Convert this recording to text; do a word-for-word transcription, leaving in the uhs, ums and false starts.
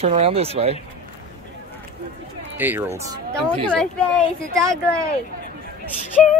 Turn around this way. Eight-year-olds. Don't look at my face, it's ugly.